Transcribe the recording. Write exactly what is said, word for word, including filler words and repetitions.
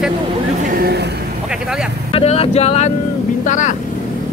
Itu menuju sini. Oke, kita lihat. Adalah Jalan Bintara.